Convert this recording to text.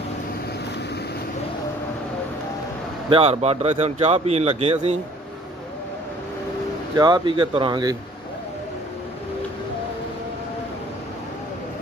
بہار بارڈر، ایتھے ہن چاہ پین لگے اسیں، چاہ پی کے تراں گے۔